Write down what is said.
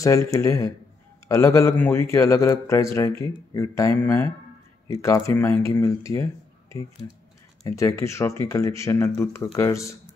Cell के लिए है। अलग अलग मूवी के अलग अलग प्राइस रहेगी। ये टाइम में है, ये काफ़ी महंगी मिलती है, ठीक है। जैकी श्रॉफ की कलेक्शन है, दूध का कर्ज।